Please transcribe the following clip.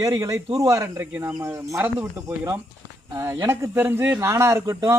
ஏரிகளை தூர்வார இன்றைக்கு நம்ம மறந்து விட்டு போகிறோம். எனக்கு தெரிஞ்சு நானாக இருக்கட்டும்,